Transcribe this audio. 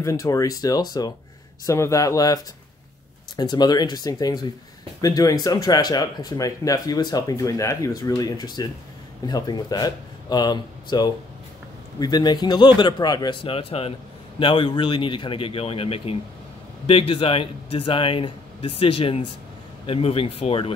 Inventory still, so some of that left and some other interesting things. We've been doing some trash out. Actually, my nephew was helping doing that. He was really interested in helping with that. So we've been making a little bit of progress, not a ton. Now we really need to kind of get going on making big design decisions and moving forward with.